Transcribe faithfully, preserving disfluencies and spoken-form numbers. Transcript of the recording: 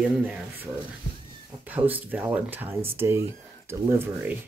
In there for a post-Valentine's Day delivery.